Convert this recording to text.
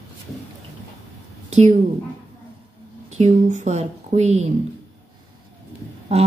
Q, Q for queen.